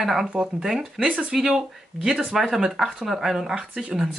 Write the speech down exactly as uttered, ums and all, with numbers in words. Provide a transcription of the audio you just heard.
Antworten denkt. Nächstes Video geht es weiter mit achthunderteinundachtzig und dann